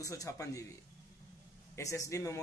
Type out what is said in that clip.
256 GB SSD memory।